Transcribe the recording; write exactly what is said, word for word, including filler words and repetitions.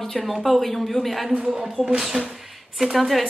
Habituellement pas au rayon bio, mais à nouveau en promotion, c'était intéressant.